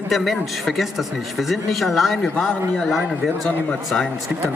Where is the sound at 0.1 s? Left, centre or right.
Centre.